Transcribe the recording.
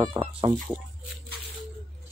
Ata, 10.